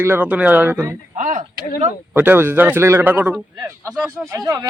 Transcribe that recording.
রতন ওইটাই বলছি, যারা ছেলেগুলোকে ডাকো।